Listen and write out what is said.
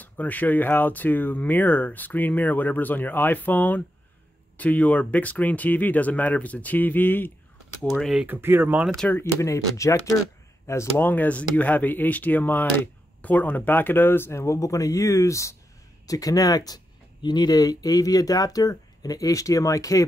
I'm going to show you how to mirror, screen mirror whatever is on your iPhone to your big screen TV. Doesn't matter if it's a TV or a computer monitor, even a projector, as long as you have a HDMI port on the back of those. And what we're going to use to connect, you need a AV adapter and an HDMI cable.